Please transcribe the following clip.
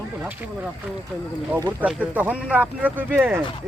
অবরোধ তখন আপনারা কইবেন।